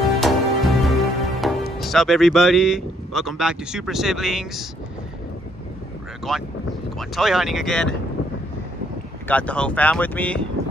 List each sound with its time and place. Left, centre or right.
0.0 s music: centre
6.3 s speech: centre
9.3 s speech: centre